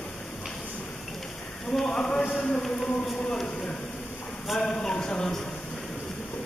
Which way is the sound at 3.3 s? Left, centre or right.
Centre.